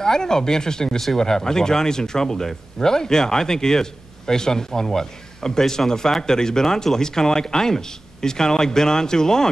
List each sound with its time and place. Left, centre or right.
0.0 s a man's voice: centre